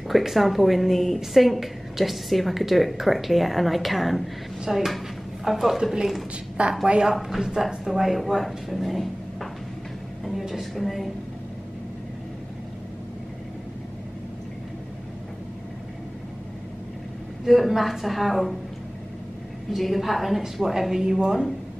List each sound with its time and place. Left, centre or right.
0.1 s a woman's voice: centre
6.9 s speech: centre
7.2 s a woman's voice: centre
10.4 s music: centre
17.5 s a woman's voice: centre
19.7 s a woman's voice: centre